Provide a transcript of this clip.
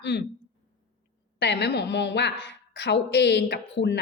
แต่แม่หมอมองว่าเขาเองกับคุณ